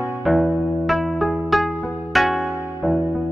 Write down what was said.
(no speech)